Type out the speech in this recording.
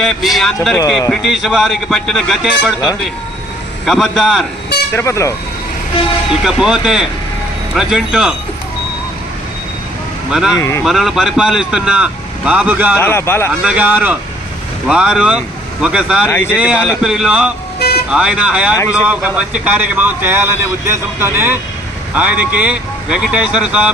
మీ అందరికీ బ్రిటిష్ వారికి పట్టిన గతే పడుతుంది. కబద్దార్. తిరుపతిలో. ఇకపోతే ప్రజెంట్ మనల్ని పరిపాలిస్తున్న బాబు గారు, అన్నగారు వారు ఒకసారి ఇదే అలిపిరిలో ఆయన హయాంలో ఒక మంచి కార్యక్రమం చేయాలనే ఉద్దేశంతోనే ఆయనకి వెంకటేశ్వర స్వామి.